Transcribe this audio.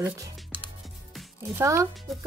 이렇게 해서.